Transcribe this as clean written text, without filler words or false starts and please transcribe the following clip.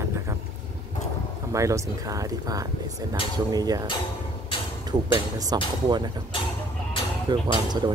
นะครับ ทำให้รถสินค้าที่ผ่านในเส้นทางช่วงนี้จะ ถูกแบ่งเป็น2ขบวนนะครับ เพื่อความสะดวก